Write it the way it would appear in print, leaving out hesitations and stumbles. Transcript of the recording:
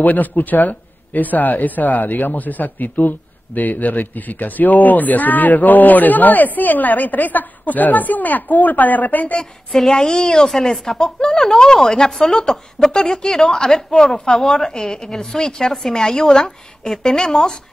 Bueno escuchar digamos, esa actitud de rectificación, de asumir errores, y eso yo lo decía en la entrevista, usted no hace un mea culpa, de repente se le ha ido, se le escapó. No, no, no, en absoluto. Doctor, yo quiero, a ver, por favor, en el switcher, si me ayudan, tenemos